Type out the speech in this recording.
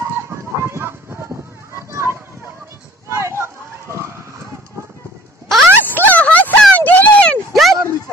Aslı, Hasan gelin. Gel.